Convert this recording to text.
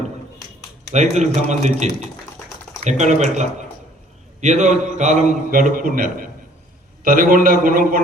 రైతులకు సంబంధించి ఎక్కడ పెట్ట ఏదో కాలం గడుపుకున్నారు. తరిగొండ, గుర్రంకొండ.